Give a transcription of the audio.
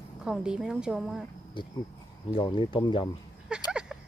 ของดีไม่ต้องโชว์มาก ดอกนี้ต้มยำ